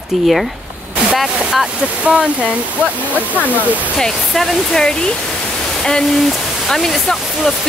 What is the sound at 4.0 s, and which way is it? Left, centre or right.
Speech, centre.